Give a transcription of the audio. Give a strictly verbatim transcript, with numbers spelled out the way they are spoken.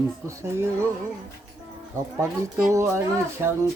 Ko sa'yo kapag ito ay isang.